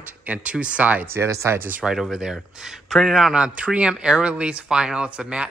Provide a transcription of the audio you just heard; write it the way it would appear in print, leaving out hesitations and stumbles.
And two sides. The other side's just right over there. Printed out on 3M Air Release Vinyl. It's a matte.